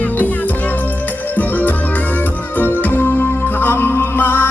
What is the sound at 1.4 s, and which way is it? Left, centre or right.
Music, left.